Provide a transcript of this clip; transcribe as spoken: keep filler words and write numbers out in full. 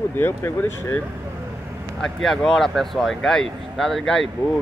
Fudeu, pegou de cheio. Aqui agora, pessoal, em Gai, estrada de Gaibu.